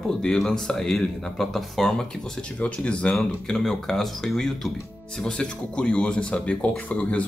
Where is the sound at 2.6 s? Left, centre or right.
Centre.